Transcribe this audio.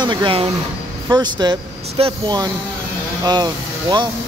On the ground, first step, step one of, well,